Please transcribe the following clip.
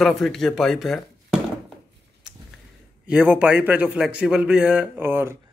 15 feet ये pipe है। ये वो पाइप है जो फ्लेक्सिबल भी है और।